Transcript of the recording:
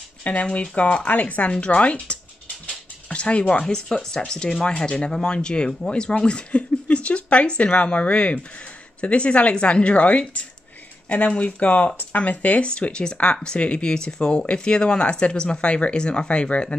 And then we've got Alexandrite. I tell you what, his footsteps are doing my head in, never mind you. What is wrong with him? He's just pacing around my room. So this is Alexandrite. And then we've got Amethyst, which is absolutely beautiful. If the other one that I said was my favourite isn't my favourite, then